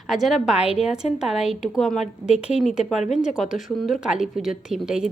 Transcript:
আর যারা বাইরে আছেন তারা এইটুকু আমার দেখেই নিতে পারবেন যে কত সুন্দর কালী পুজোর থিমটা। এই যে।